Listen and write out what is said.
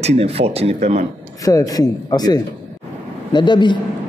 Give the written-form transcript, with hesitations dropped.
13 and 14 pɛ ma no. 13, ɔse, na da bi.